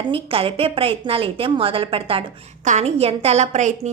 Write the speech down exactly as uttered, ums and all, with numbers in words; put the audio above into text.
కలిపే ప్రయత్నాలు అయితే మొదలు పెడతాడు. కానీ ఎంత ఎలా ప్రయత్నించినా.